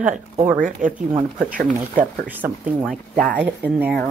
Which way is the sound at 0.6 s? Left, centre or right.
Right.